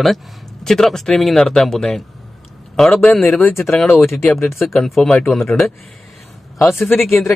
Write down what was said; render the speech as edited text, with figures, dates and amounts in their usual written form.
ചിത്രം സ്ട്രീമിംഗ് നടത്താൻ പോകുന്നത്. അതോടൊപ്പം നിരവധി ചിത്രങ്ങളുടെ OTT updates confirm ആയിട്ട് വന്നിട്ടുണ്ട്. ആസിഫ് അലി കേന്ദ്ര